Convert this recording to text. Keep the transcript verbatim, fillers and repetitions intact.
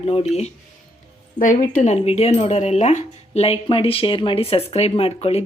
ನೋಡಿ. ದಯವಿಟ್ಟು ನನ್ನ ವಿಡಿಯೋ ನೋಡೋರೆಲ್ಲ ಲೈಕ್ ಮಾಡಿ, ಶೇರ್ ಮಾಡಿ, ಸಬ್ಸ್ಕ್ರೈಬ್ ಮಾಡ್ಕೊಳ್ಳಿ.